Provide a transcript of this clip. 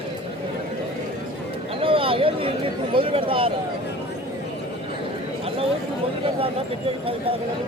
అన్న ఏంది ఇప్పుడు మొదలు పెడతారు అన్న? ఇప్పుడు మొదలు పెడతా అన్న, పెట్టేది 10, 11.